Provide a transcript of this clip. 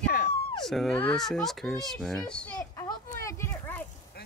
So this is Christmas. Hopefully I did it right.